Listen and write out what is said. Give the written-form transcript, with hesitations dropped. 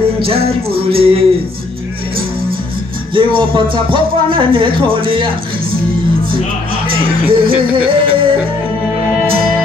Ntja di boroletse le opatsa phokwana ne tlhole ya kgisitse.